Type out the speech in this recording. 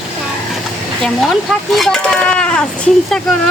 কেমন ফাঁকি বাস, চিন্তা করো।